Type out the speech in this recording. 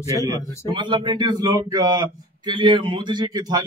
के लिए। तो मतलब इंडियंस लोग के लिए मोदी जी की थाली।